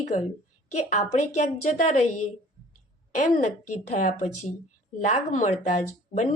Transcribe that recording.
કર્યું કે આપણે ક્યાંક જતા રહીએ. એમ નક્કી થયા પછી લાગ મળતા જ બંને.